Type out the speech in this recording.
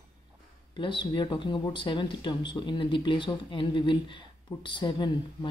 Plus we are talking about seventh term, so in the place of n we will put 7.